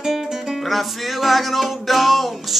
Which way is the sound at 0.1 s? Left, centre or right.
Centre.